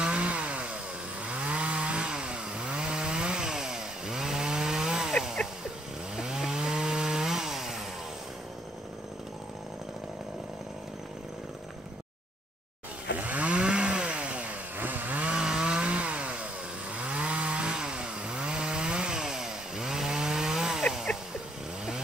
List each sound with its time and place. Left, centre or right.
0.0 s chainsaw: right
6.1 s chainsaw: centre
13.2 s chainsaw: right
14.8 s chainsaw: right
15.3 s chainsaw: centre